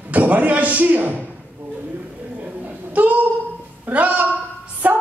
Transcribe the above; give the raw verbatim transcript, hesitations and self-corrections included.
Говорящая! Ту-ра!